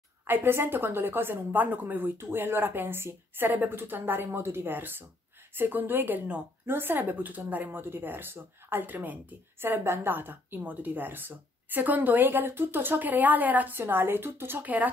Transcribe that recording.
Hai presente quando le cose non vanno come vuoi tu e allora pensi sarebbe potuto andare in modo diverso? Secondo Hegel no, non sarebbe potuto andare in modo diverso, altrimenti sarebbe andata in modo diverso. Secondo Hegel tutto ciò che è reale è razionale e tutto ciò che è